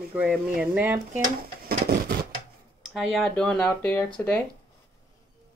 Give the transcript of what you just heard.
Grab me a napkin. How y'all doing out there today?